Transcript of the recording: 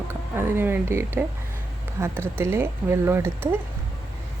അതിന് വേണ്ടിയിട്ട് പാത്രത്തിൽ വെള്ളമെടുത്ത്.